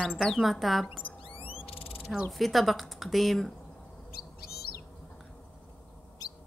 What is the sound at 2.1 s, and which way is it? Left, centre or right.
Speech, centre.